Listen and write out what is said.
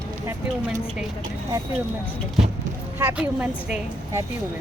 Happy Women's Day. Happy Women's Day. Happy Women's Day. Happy Women's.